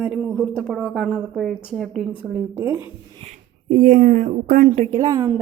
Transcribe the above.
மாதிரி முகூர்த்த புடவ காணாத போயிடுச்சு அப்படின்னு சொல்லிட்டு உட்காண்ட்ருக்கையில அந்த.